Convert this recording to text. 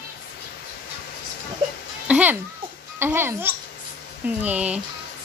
Ahem. Ahem. Nge.